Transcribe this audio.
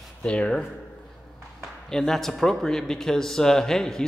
there. And that's appropriate because, hey,